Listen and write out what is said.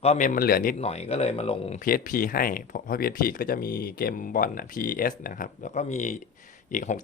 ก็เมมมันเหลือนิดหน่อยก็เลยมาลง PSP ให้เพราะ PSP ก็จะมีเกมบอลนะ PES นะครับ แล้วก็มี อีก